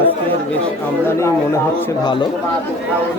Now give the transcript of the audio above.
আজকের বেশ আমদানি মনে হচ্ছে ভালো।